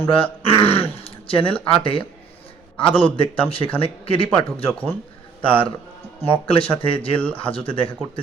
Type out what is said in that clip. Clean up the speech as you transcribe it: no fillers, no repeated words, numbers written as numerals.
আমরা চ্যানেল 8-এ আদালত দেখতাম, সেখানে কেডি পাঠক যখন তার মক্কেলের সাথে জেল হাজতে দেখা করতে।